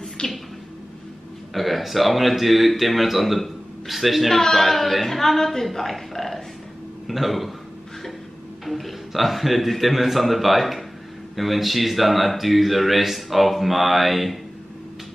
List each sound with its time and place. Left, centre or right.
0.2 s a sound: left
1.5 s speech: centre
4.3 s a woman's voice: centre
8.6 s a man's voice: centre